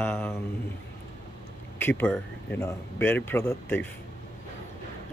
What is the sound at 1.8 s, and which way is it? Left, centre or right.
Speech, centre.